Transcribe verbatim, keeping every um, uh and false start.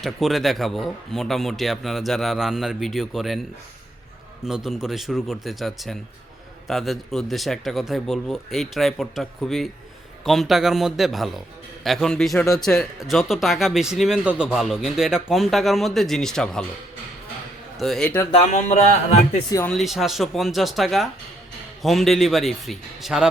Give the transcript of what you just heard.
একটা করে দেখাবো। মোটামুটি আপনারা যারা রান্নার ভিডিও করেন, নতুন করে শুরু করতে চাচ্ছেন, তাদের উদ্দেশ্যে একটা কথাই বলবো, এই ট্রাইপডটা খুবই কম টাকার মধ্যে ভালো। এখন বিষয়টা হচ্ছে যত টাকা বেশি নেবেন তত ভালো, কিন্তু এটা কম টাকার মধ্যে জিনিসটা ভালো। তো এটার দাম আমরা রাখতেছি অনলি সাতশো পঞ্চাশ টাকা, home delivery free, সারা।